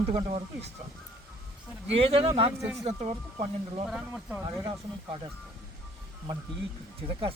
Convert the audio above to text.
1 గంట వరకు ఇస్తాం. ఏదైనా నాకు తెలిసినంత వరకు 12 లోపల హరిరాసనం కాటేస్తాం. మనకి ఈ చిరక.